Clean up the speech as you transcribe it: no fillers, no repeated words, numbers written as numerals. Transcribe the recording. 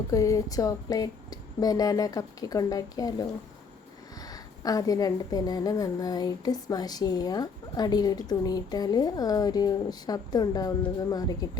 നമുക്കൊരു chocolate banana cup cake ഉണ്ടാക്കിയാലോ? ആദ്യം രണ്ട് ബനാന നന്നായിട്ട് സ്മാഷ് ചെയ്യുക. അടിയിലൊരു തുണിയിട്ടാൽ ഒരു ശബ്ദം ഉണ്ടാവുന്നത് മാറിക്കിട്ടും.